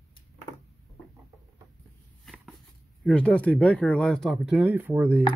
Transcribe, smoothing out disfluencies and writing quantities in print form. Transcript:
Here's Dusty Baker, last opportunity for the